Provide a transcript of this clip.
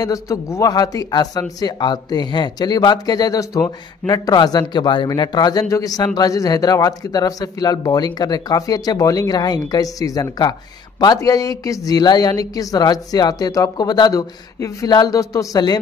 दोस्तों गुवाहाटी असम से आते हैं। चलिए बात किया जाए दोस्तों नटराजन के बारे में। नटराजन जो कि सनराइजर्स हैदराबाद की तरफ से फिलहाल बॉलिंग कर रहे हैं, काफ़ी अच्छा बॉलिंग रहा है इनका इस सीजन का। बात किया जाए किस जिला यानी किस राज्य से आते हैं तो आपको बता दूं ये फिलहाल दोस्तों सलेम।